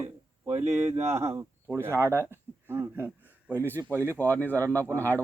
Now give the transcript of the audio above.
पहिले थोडीशी हार्ड आहे. पहिली फवारणी सरांना पण हार्ड.